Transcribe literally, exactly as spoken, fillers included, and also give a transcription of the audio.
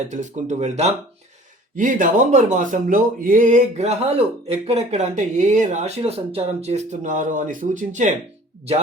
తెలుసుకుంటూ వెళ్దాం. ఈ నవంబర్ మాసంలో ఏ ఏ గ్రహాలు ఎక్కడెక్కడ, అంటే ఏ ఏ రాశిలో సంచారం చేస్తున్నారు అని సూచించే.